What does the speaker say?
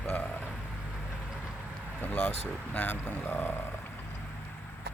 ก็ ต้องรอสูบน้ำต้องรอ